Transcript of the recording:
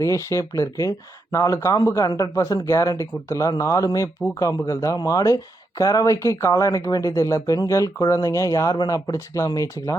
ஒரே ஷேப்பில் இருக்குது. 4 காம்புக்கு 100% கேரண்டி கொடுத்துடலாம். நாலுமே பூ காம்புகள் தான். மாடு கறவைக்கு காலை அணைக்க வேண்டியது இல்லை. பெண்கள், குழந்தைங்க யார் வேணால் பிடிச்சிக்கலாம், மேய்ச்சிக்கலாம்.